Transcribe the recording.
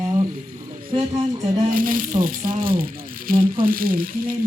ว เพื่อท่านจะได้ไม่โศกเศร้า เหมือนคนอื่นที่ไม่